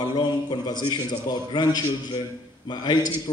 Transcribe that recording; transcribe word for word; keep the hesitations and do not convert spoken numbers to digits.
Long conversations about grandchildren, my I T.